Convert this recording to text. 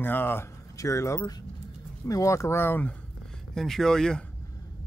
Cherry lovers. Let me walk around and show you.